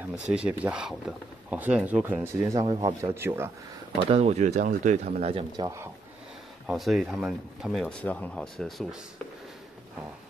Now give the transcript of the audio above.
他们吃一些比较好的，好，虽然说可能时间上会花比较久啦，好，但是我觉得这样子对他们来讲比较好，好，所以他们有吃到很好吃的素食，好。